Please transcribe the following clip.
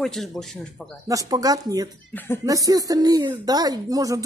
Хочешь больше на шпагат? На шпагат нет. На все остальные, да, можно.